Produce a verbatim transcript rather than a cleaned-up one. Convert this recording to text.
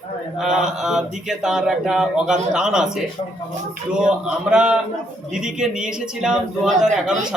আহ, আহ, দিকে তার একটা অগাধ টান আছে। তো আমরা দিদিকে নিয়ে এসেছিলাম দু হাজার এগারো।